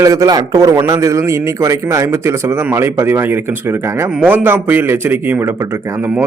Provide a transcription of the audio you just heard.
தமிழகத்தில் அக்டோபர் 1ஆம் தேதியிலிருந்து இன்னைக்கு வரைக்குமே 57% மழை பதிவாகி இருக்குன்னு சொல்லியிருக்காங்க. மோந்தா புயல் எச்சரிக்கையும் விடப்பட்டிருக்கு. அந்த